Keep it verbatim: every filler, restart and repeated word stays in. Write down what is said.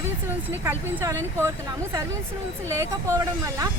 Service రూల్స్ని కల్పించాలని కోరుతున్నాము. సర్వీస్ రూల్స్ లేకపోవడం వల్ల.